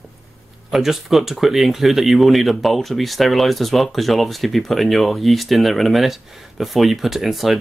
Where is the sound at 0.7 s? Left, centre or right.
Centre.